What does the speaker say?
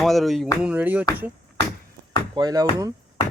আমাদের ওই উনুন রেডি হচ্ছে, কয়লা উনুন।